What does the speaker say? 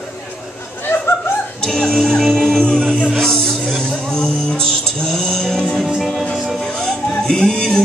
So much time believing.